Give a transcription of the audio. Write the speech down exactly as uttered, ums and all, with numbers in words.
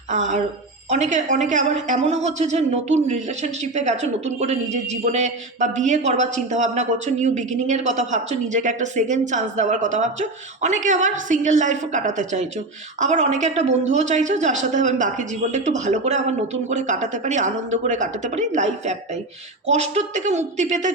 আর অনেকে অনেকে আবার এমনও হচ্ছে যে নতুন রিলেশনশিপে গেছো, নতুন করে নিজের জীবনে বা বিয়ে করবার চিন্তাভাবনা করছো, নিউ বিগিনিংয়ের কথা ভাবছো, নিজেকে একটা সেকেন্ড চান্স দেওয়ার কথা ভাবছো। অনেকে আবার সিঙ্গেল লাইফও কাটাতে চাইছো। আবার অনেকে একটা বন্ধুও চাইছো যার সাথে আমি বাকি জীবনটা একটু ভালো করে আবার নতুন করে কাটাতে পারি, আনন্দ করে কাটাতে পারি। লাইফ একটাই, কষ্টর থেকে মুক্তি পেতে।